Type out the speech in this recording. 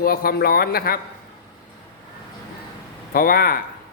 ลัวความร้อนนะครับ เพราะว่า